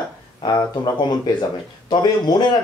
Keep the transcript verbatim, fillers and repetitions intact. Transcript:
তোমরা কমন পেয়ে যাবে। তবে মনে রাখবে।